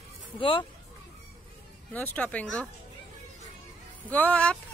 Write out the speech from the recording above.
Go. No stopping, go. Go up.